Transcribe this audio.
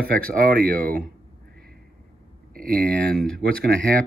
FxAudio, and what's going to happen